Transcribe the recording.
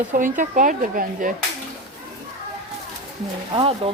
Oyuncak vardır bence. Aa.